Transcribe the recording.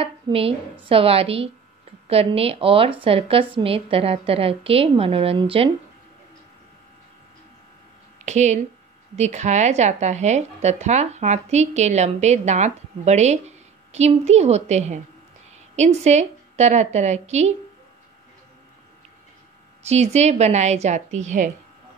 में सवारी करने और सर्कस में तरह तरह के मनोरंजन खेल दिखाया जाता है तथा हाथी के लंबे दांत बड़े कीमती होते हैं। इनसे तरह तरह की चीज़ें बनाई जाती है।